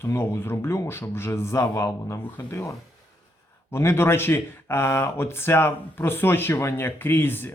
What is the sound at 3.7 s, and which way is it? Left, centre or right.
Speech, left.